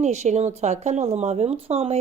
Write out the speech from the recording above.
Neşeli Mutfak kanalıma ve mutfağıma.